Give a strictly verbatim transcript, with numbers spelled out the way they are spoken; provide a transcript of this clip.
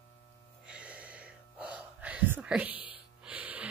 Sorry.